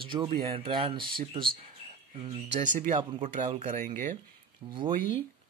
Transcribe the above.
जो भी हैं, ट्रेन, शिप्स, जैसे भी आप उनको ट्रैवल कराएंगे, वही।